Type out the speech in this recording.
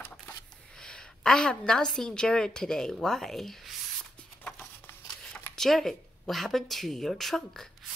I have not seen Jared today. Why? Jared, what happened to your trunk?